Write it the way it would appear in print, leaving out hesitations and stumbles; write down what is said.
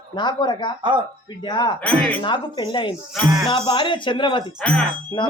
నా కొరక బిడ్డ, నాకు పెళ్ళి అయింది. నా భార్య చంద్రమతి. నా.